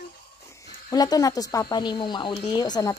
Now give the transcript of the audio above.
Wala to natos papa nimong mauli usa.